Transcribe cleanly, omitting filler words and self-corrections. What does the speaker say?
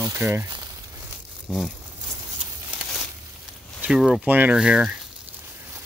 Okay. Two-row planter here.